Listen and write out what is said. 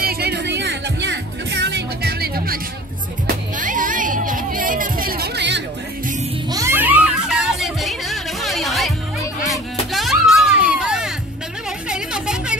Cây đầu tiên à, lộc nha, cao cao lên, đúng rồi. Đấy ơi, giỏi ghê, 5 cây là bóng này à. Ôi, cao lên tí nữa, đúng rồi, giỏi. Lớn rồi, ba, đừng nói 4 cây, mà 4 cây.